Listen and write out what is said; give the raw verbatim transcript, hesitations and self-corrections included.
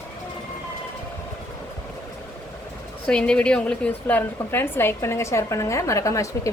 So இந்த video உங்களுக்கு யூஸ்ஃபுல்லாக இருந்திருக்கும் ஃப்ரெண்ட்ஸ். லைக் பண்ணுங்கள், ஷேர் பண்ணுங்கள். மறக்காமல் அஸ்விக்கு.